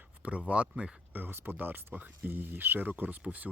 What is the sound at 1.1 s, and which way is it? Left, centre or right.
Speech, right.